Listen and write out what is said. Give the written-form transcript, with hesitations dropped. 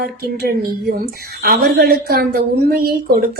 எதிர்பார்க்கின்ற நீயும் அவர்களுக்கு அந்த உண்மையை கொடுக்க.